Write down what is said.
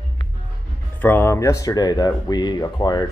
From yesterday that we acquired.